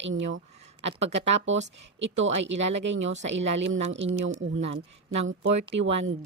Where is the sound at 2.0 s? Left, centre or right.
Right.